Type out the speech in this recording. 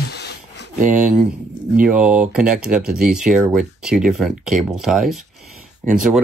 And you'll connect it up to these here with two different cable ties. And so what